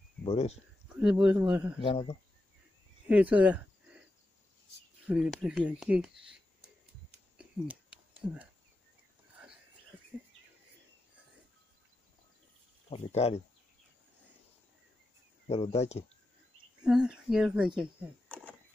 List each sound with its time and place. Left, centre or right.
0.2 s speech: left
0.9 s speech: centre
1.8 s speech: left
3.1 s cricket: centre
5.0 s speech: centre
7.3 s a sound: centre
12.9 s speech: left
15.4 s speech: left
16.8 s speech: centre